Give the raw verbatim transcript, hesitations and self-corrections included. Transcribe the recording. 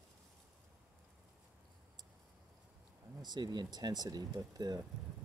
I don't say the intensity, but the